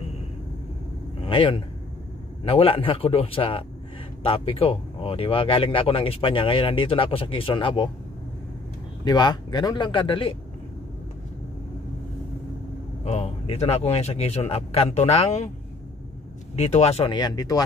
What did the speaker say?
Ngayon, nawala na ako doon sa topic ko. O, di ba? Galing na ako ng Espanya. Ngayon, nandito na ako sa Quezon Ave. Di ba? Ganun lang kadali. Oh, dito na ako ngayon sa Quezon Ave. Kanto ng Dito Wason. Ayan, Dito.